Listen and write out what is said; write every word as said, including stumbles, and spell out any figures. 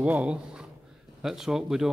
Wall. Let's hope we don't.